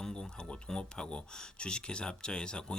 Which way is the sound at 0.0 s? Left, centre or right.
Centre.